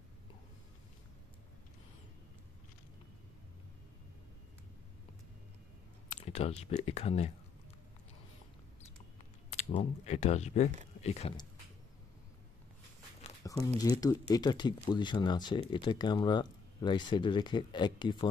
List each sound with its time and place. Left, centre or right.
6.0 s speech: left
9.5 s speech: left
13.4 s a sound: centre
13.7 s speech: centre